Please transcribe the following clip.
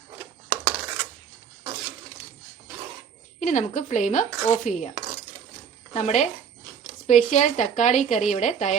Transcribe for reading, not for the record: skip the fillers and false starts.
ഇനി നമുക്ക് flame off ചെയ്യാം. നമ്മുടെ സ്പെഷ്യൽ തക്കാളി കറി ഇവിടെ തയ്യാറായി.